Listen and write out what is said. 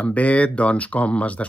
També, doncs, com es